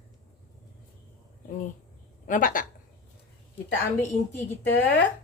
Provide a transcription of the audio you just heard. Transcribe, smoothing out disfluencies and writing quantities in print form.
Ni. Nampak tak? Kita ambil inti kita.